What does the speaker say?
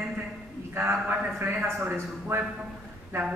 Y cada cual refleja sobre su cuerpo las